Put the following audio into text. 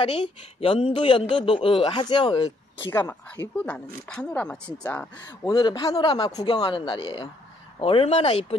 연두 연두 하죠. 기가 막, 아이고, 나는 이 파노라마 진짜 오늘은 파노라마 구경하는 날이에요. 얼마나 이쁜.